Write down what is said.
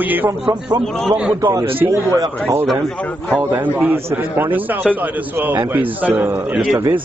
From Longwood Garden all the way up. How the MP is responding. So MP is Mr. Viz.